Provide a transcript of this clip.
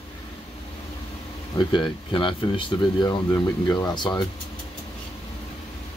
Okay, can I finish the video and then we can go outside?